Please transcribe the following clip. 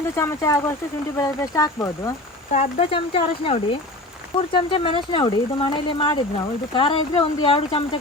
1 ಚಮಚ ಆಗುವಷ್ಟು ಶುಂಠಿ ಬೆಳ್ಳುಳ್ಳಿ ಪೇಸ್ಟ್ ಹಾಕ್ಬೋದು. ಅರ್ಧ ಚಮಚ ಅರಶಿನ ಹುಡಿ, 3 ಚಮಚ ಮೆಣಸಿನ ಹುಡಿ. ಇದು ಮನೆಯಲ್ಲಿ ಮಾಡಿದ್ದು ನಾವು. ಇದು ಖಾರ ಇದ್ದರೆ ಒಂದು 2 ಚಮಚ.